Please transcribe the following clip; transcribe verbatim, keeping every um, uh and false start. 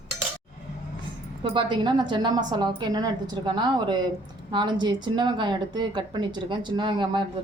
இப்போ பார்த்தீங்கன்னா நான் சென்னா மசாலாவுக்கு என்னென்ன எடுத்து வச்சுருக்கேன்னா, ஒரு நாலஞ்சு சின்ன வெங்காயம் எடுத்து கட் பண்ணி வச்சுருக்கேன். சின்ன வெங்காயமாக.